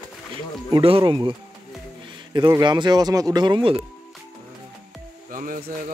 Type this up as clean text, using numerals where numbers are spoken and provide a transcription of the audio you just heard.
උඩහොරොම්බුව. එතකොට ග්‍රාම සේවා වසමත් උඩහොරොම්බුවද? ග්‍රාම ව්‍යවසායක.